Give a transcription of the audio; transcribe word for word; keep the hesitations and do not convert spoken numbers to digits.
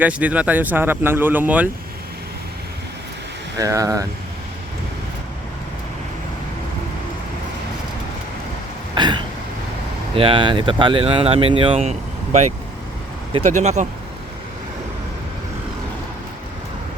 Guys, dito na tayo sa harap ng Lulu Mall. Ayan. Ayan, itatali lang namin yung bike. Dito, Jumako.